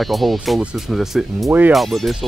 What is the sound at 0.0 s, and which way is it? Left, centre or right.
Speech, centre.